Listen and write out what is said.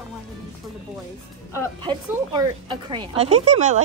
One of these for the boys. A pencil or a crayon? I think they might like.